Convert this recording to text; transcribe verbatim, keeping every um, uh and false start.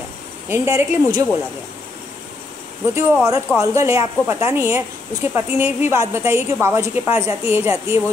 Indirectly मुझे बोला गया। बोलती वो औरत कॉलगर्ल है, आपको पता नहीं है, उसके पति ने भी बात बताई है कि वो बाबा जी के पास जाती है, जाती है, वो।